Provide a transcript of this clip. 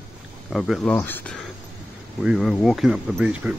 A bit lost. We were walking up the beach, but it